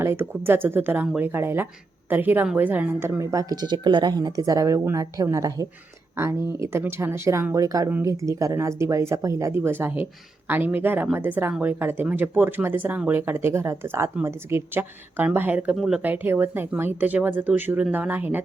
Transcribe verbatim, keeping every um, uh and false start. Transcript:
मला इथं खूप जाचत होतं रांगोळी काढायला. तर ही रांगोळी झाल्यानंतर मी बाकीचे जे कलर आहे ना ते जरा वेळ उन्हात ठेवणार आहे. आणि इथं मी छान अशी रांगोळी काढून घेतली, कारण आज दिवाळीचा पहिला दिवस आहे. आणि मी घरामध्येच रांगोळी काढते, म्हणजे पोर्चमध्येच रांगोळी काढते, घरातच आतमध्येच गेटच्या, कारण बाहेर मुलं काही ठेवत नाहीत. मग इथं जे माझं तुळशी वृंदावन आहे ना.